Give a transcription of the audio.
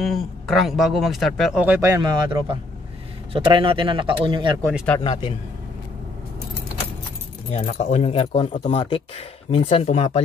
Crank bago mag-start. Pero okay pa yan, mga katropa. So try natin na naka-on yung aircon, start natin. Yan, naka-on yung aircon automatic. Minsan pumapal.